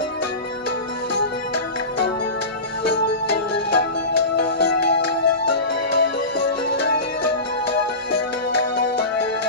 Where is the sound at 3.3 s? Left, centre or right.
Left.